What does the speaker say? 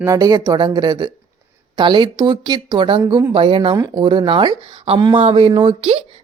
நடைய தொடங்குறது. தலை தூக்கி தொடங்கும் பயணம் ஒரு நாள் அம்மாவை நோக்கி.